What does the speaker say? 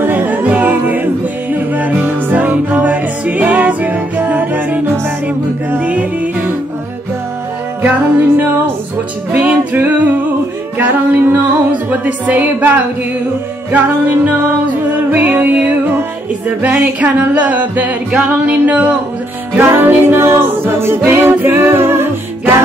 Believe you. Nobody, nobody, nobody sees you. Nobody, nobody will believe you. God only knows what you've been through. God only knows what they say about you. God only knows what the real you. Is there any kind of love that God only knows? God only knows what we've been through. God